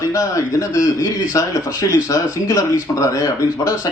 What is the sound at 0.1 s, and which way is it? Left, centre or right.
A man's voice, left.